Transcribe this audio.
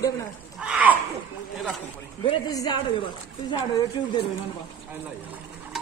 वीरे तुसी साइड हो जाओ, बस तुसी साइड हो जाओ, ट्यूब दे दो इन्होंने।